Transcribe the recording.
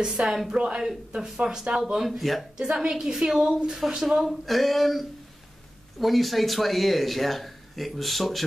Brought out their first album. Yeah. Does that make you feel old, first of all? When you say 20 years, yeah. It was such a